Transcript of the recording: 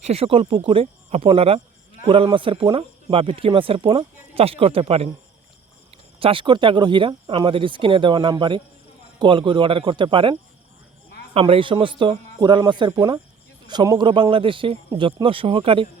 সে সকল পুকুরে আপনারা কোরাল মাছের পোনা বা ভেটকি মাছের পোনা চাষ করতে পারেন। চাষ করতে আগ্রহীরা আমাদের স্ক্রিনে দেওয়া নাম্বারে কল করে অর্ডার করতে পারেন। আমরা এই সমস্ত কোরাল মাছের পোনা সমগ্র বাংলাদেশে যত্ন সহকারে।